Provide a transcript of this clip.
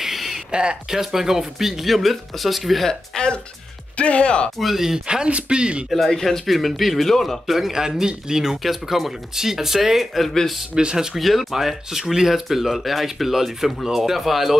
Ja. Kasper han kommer forbi lige om lidt, og så skal vi have alt det her ud i hans bil. Eller ikke hans bil, men en bil, vi låner. Klokken er 9 lige nu. Kasper kommer klokken 10. Han sagde, at hvis han skulle hjælpe mig, så skulle vi lige have et spil LOL. Jeg har ikke spillet LOL i 500 år. Derfor har jeg lov.